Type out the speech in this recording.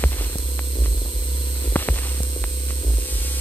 (no speech)